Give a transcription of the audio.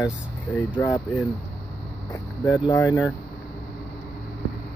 Has a drop-in bed liner.